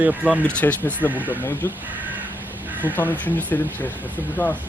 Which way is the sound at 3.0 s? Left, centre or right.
Left.